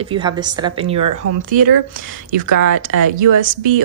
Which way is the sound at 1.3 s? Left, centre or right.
Right.